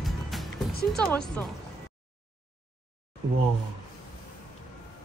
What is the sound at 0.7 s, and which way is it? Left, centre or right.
Music, left.